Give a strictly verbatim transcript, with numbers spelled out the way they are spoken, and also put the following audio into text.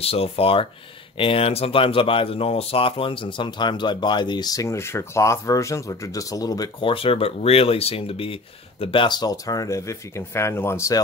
So far. And sometimes I buy the normal soft ones, and sometimes I buy the signature cloth versions, which are just a little bit coarser, but really seem to be the best alternative if you can find them on sale.